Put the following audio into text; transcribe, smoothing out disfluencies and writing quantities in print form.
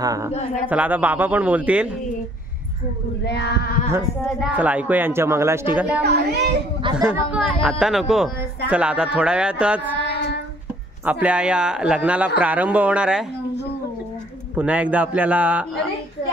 हां, चला आता बाबा पण बोलतील. चला ऐकूया यांच्या मंगलाष्टिका. आता नको, चला आता थोड्या वेळातच आपल्या या लग्नाला प्रारंभ होणार आहे. पुन्हा एकदा आपल्याला.